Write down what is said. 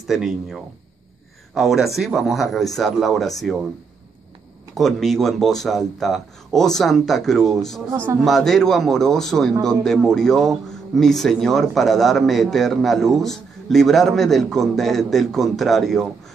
Este niño. Ahora sí vamos a rezar la oración. Conmigo en voz alta. Oh Santa Cruz, madero amoroso en donde murió mi Señor para darme eterna luz, librarme del contrario.